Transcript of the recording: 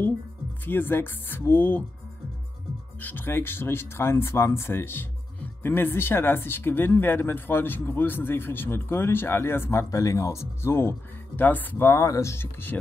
462-23. Bin mir sicher, dass ich gewinnen werde. Mit freundlichen Grüßen, Siegfried Schmidt-König alias Marc Bellinghaus. So, das war, das schicke ich jetzt.